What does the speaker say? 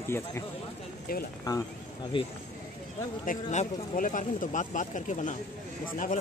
किए थे। ये वाला। हाँ अभी देख ना बोले पारबे ना तो बात बात करके बनाओ, जैसे ना बोले।